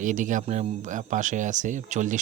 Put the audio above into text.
এদিকে আপনার পাশে আছে 40।